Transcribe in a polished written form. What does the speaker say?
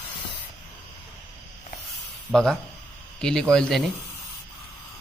बघा केली कॉईल त्याने.